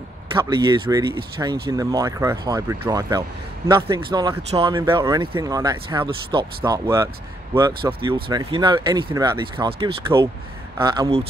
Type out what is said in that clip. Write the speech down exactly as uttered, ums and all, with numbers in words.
Couple of years really, is changing the micro hybrid drive belt. Nothing's not like a timing belt or anything like that. It's how the stop start works, works off the alternator. If you know anything about these cars, give us a call uh, and we'll